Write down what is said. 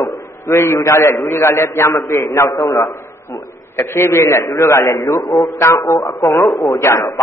ကြွေးယူထားတဲ့လူတွေကလည်းပြန်မပေး။နောက်ဆုံးတော့တဖြည်းဖြည်းနဲ့သူတို့ကလည်းလူအိုကံအိုအကုန်လုံးအိုကြတော့။